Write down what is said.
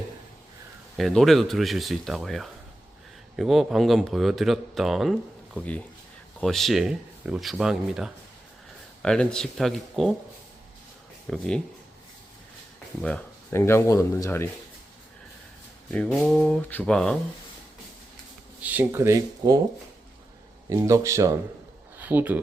예, 노래도 들으실 수 있다고 해요. 그리고 방금 보여드렸던 거기 거실 그리고 주방입니다. 아일랜드 식탁 있고 여기 뭐야, 냉장고 넣는 자리, 그리고 주방 싱크대 있고 인덕션, 후드.